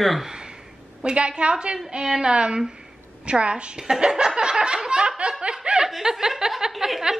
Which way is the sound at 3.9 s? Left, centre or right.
Right.